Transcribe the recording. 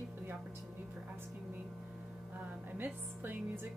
For the opportunity, for asking me. I miss playing music.